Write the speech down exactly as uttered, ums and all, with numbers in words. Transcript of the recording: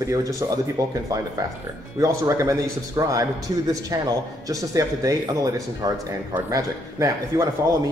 Video just so other people can find it faster. We also recommend that you subscribe to this channel just to stay up to date on the latest in cards and card magic. Now, if you want to follow me